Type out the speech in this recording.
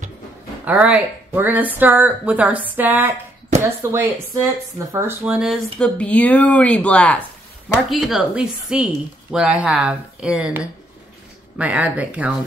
All right, we're gonna start with our stack just the way it sits. And the first one is the Beauty Blast. Mark, you can at least see what I have in my advent calendar.